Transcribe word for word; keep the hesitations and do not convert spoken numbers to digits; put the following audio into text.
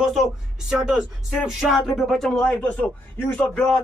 दोस्तों सेट حظ صرف شےٚ ہَتھ رۄپیہِ بَچَن لایق दोस्तों। یہِ وٕچھتو بیٛاکھ۔